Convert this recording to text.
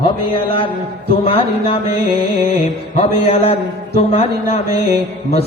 হবে এলান তোমারই নামে, হবে এলান তোমারই নামে।